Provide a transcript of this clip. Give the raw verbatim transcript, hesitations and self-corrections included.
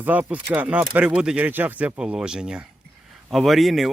Запуска на переводить рычаг в це положення. Аварійний.